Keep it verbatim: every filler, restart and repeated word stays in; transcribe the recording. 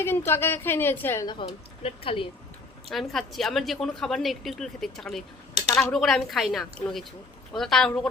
কিন্তু আগে আগে খেয়ে নিয়েছে, দেখো প্লেট খালি, আমি খাচ্ছি। আমার যে কোনো খাবার না একটু একটু খেতে ইচ্ছা করে, তাড়াহুড়ো করে আমি খাই না কোনো কিছু, ওরা তাড়াহুড়ো করে।